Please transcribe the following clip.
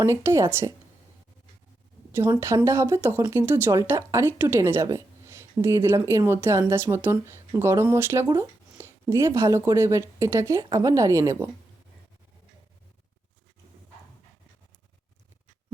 অনেকটাই আছে। যখন ঠান্ডা হবে তখন কিন্তু জলটা আরেকটু টেনে যাবে। দিয়ে দিলাম এর মধ্যে আন্দাজ মতন গরম মশলা গুঁড়ো। দিয়ে ভালো করে এবার এটাকে আবার নাড়িয়ে নেব।